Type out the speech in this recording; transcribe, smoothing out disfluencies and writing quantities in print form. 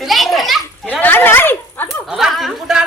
తినుకుంటా.